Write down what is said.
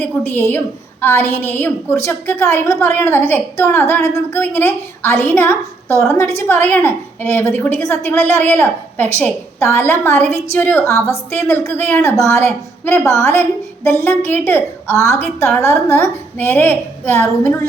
കുട്ടിയെയും അനിയനെയും കുറിച്ചൊക്കെ കാര്യങ്ങൾ പറയാണ്. തന്നെ രക്തമാണ് അതാണ് നമുക്ക് ഇങ്ങനെ അലീന തുറന്നടിച്ച് പറയാണ്. രേവതിക്കുട്ടിക്ക് സത്യങ്ങളെല്ലാം അറിയാലോ. പക്ഷേ തല മരവിച്ചൊരു അവസ്ഥയിൽ നിൽക്കുകയാണ് ബാലൻ. അങ്ങനെ ബാലൻ ഇതെല്ലാം കേട്ട് ആകെ തളർന്ന് നേരെ റൂമിനുള്ളിൽ.